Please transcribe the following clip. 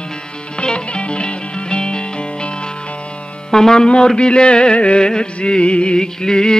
Aman mor bilezikli.